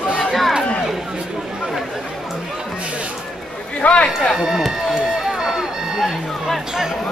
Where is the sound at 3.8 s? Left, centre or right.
Left.